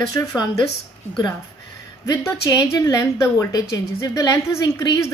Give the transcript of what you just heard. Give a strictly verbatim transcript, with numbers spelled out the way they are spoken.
Understood from this graph. With the change in length, the voltage changes. If the length is increased,